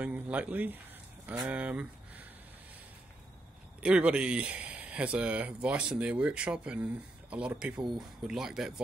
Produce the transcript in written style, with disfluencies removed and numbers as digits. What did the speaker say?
Lately. Everybody has a vice in their workshop, and a lot of people would like that